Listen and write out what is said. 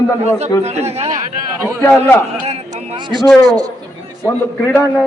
ತಿಳಿಸ್ತೀನಿ. ಇಷ್ಟೇ ಅಲ್ಲ, ಇದು ಒಂದು ಕ್ರೀಡಾಂಗಣ.